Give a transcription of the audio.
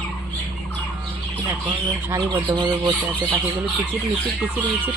দেখো সারিবদ্ধভাবে বসে আছে পাখিগুলো, কিচির মিচির কিচির মিচির।